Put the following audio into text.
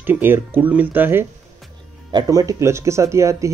Air cooled मिलता है। Automatic clutch के साथ ये आती है।